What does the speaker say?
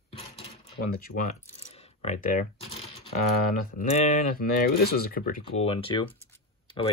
The one that you want right there. Nothing there, nothing there. Ooh, this was a pretty cool one too. Oh wait.